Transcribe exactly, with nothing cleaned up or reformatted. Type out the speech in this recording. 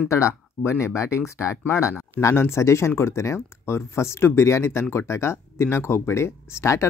ತಡ, ಬನ್ನಿ batting start ಮಾಡೋಣ. ನಾನೊಂದು ಸಜೆಷನ್ ಕೊಡ್ತೇನೆ, ಅವ್ರು ಫಸ್ಟು ಬಿರಿಯಾನಿ ತಂದು ಕೊಟ್ಟಾಗ ತಿನ್ನಕ್ಕೆ ಹೋಗಬೇಡಿ, ಸ್ಟಾರ್ಟರ್.